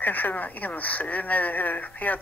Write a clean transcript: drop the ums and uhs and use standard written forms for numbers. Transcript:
Kanske en insyn i hur.